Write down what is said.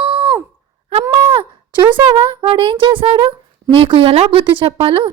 అమ్మా, చూసావా వాడేం చేశాడు? నీకు ఎలా బుద్ధి చెప్పాలో.